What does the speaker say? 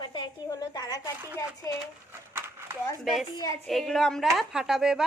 একই হলো, তারাকাঠি আছে, বেশ, এগুলো আমরা ফাটাবো এবার।